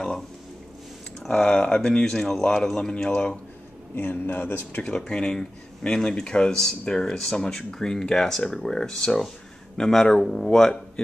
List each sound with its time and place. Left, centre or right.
1.2 s speech: centre
4.1 s speech: left
4.8 s speech: centre